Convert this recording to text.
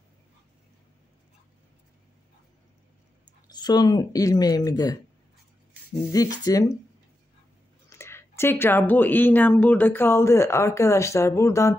Son ilmeğimi de diktim. Tekrar bu iğnem burada kaldı arkadaşlar. Buradan